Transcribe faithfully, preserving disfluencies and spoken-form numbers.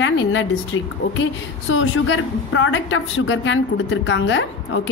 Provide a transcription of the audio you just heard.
Cane in a district. Okay, so sugar product of sugar cane கொடுத்துருக்காங்க. Okay.